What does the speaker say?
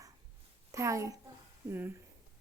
태양이.